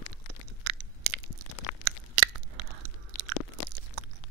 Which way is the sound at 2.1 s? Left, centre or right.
Right.